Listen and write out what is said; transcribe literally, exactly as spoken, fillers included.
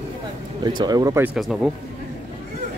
No i co, europejska znowu.